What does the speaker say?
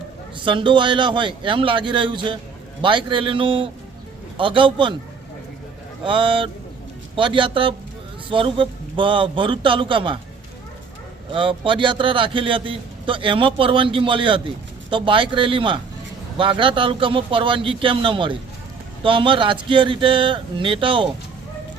સંડોવાયેલા હોય એમ લાગી રહ્યું છે. બાઇક રેલીનું અગાઉ પણ પદયાત્રા સ્વરૂપે ભરૂચ તાલુકામાં પદયાત્રા રાખેલી હતી, તો એમાં પરવાનગી મળી હતી, તો બાઇક રેલીમાં વાગરા તાલુકામાં પરવાનગી કેમ ન મળી? તો આમાં રાજકીય રીતે નેતાઓ.